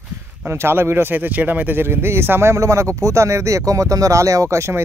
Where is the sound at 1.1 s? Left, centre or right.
Right.